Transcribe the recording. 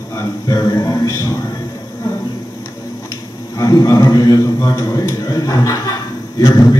I'm very, very sorry. I'm gonna give you some fucking weight, right? You're.